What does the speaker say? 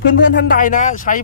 เพื่อนๆท่านใดนะใช้